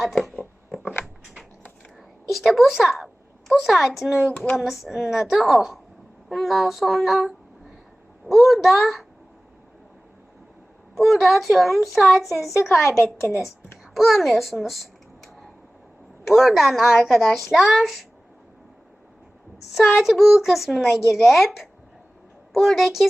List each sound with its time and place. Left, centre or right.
0.0 s speech: centre
1.0 s biting: centre
2.3 s a woman's voice: centre
10.9 s a woman's voice: centre
13.1 s a woman's voice: left
13.9 s a sound: centre
16.3 s a woman's voice: centre
19.7 s a woman's voice: centre
21.0 s speech: left
21.2 s a woman's voice: centre